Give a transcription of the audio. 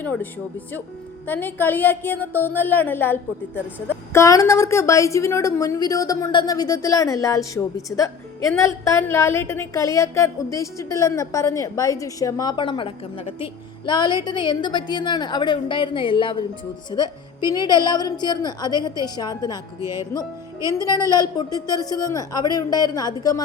ശോഭിച്ചു. തന്നെ കളിയാക്കിയെന്ന തോന്നലിലാണ് ലാൽ പൊട്ടിത്തെറിച്ചത്. കാണുന്നവർക്ക് ബൈജുവിനോട് മുൻവിരോധമുണ്ടെന്ന വിധത്തിലാണ് ലാൽ ശോഭിച്ചത്. എന്നാൽ താൻ ലാലേട്ടനെ കളിയാക്കാൻ ഉദ്ദേശിച്ചിട്ടില്ലെന്ന് പറഞ്ഞ് ബൈജു ക്ഷമാപണമടക്കം നടത്തി. ലാലേട്ടന് എന്ത് പറ്റിയെന്നാണ് അവിടെ ഉണ്ടായിരുന്ന എല്ലാവരും ചോദിച്ചത്. പിന്നീട് എല്ലാവരും ചേർന്ന് അദ്ദേഹത്തെ ശാന്തനാക്കുകയായിരുന്നു. എന്തിനാണ് ലാൽ പൊട്ടിത്തെറിച്ചതെന്ന് അവിടെ ഉണ്ടായിരുന്ന അധിക